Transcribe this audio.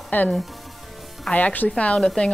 And I actually found a thing